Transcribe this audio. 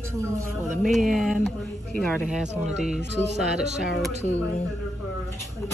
Tools for the men. He already has one of these two-sided shower tool.